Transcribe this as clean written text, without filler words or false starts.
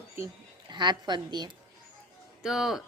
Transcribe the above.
হাত ফাত দিয়ে। তো।